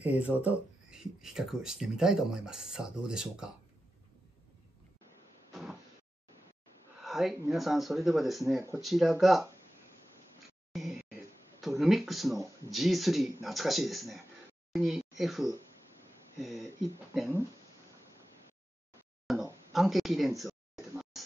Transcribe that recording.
映像と比較してみたいと思います。さあ、どうでしょうか。はい、皆さん、それではですね、こちらが、ルミックスの G3、懐かしいですね。に F1. のパンケーキレンズをつけてます。